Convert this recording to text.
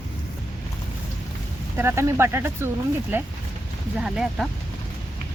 तर आता मी बटाटा चोरून घेतलाय, झालंय आता.